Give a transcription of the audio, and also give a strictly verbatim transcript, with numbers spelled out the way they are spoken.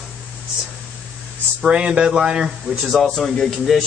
Spray and bed liner, which is also in good condition.